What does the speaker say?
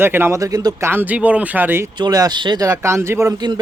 দেখেন আমাদের কিন্তু কাঞ্জিভরম শাড়ি চলে আসছে। যারা কাঞ্জিভরম কিনবে।